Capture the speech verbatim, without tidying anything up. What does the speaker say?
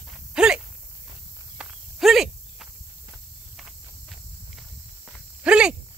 Hurli. Hurli. Hurli.